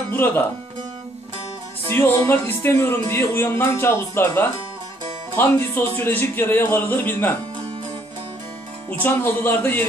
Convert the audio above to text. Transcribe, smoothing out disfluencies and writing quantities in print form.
Burada. CEO olmak istemiyorum diye uyanılan kabuslarda hangi sosyolojik yaraya varılır bilmem. Uçan halılarda yeri.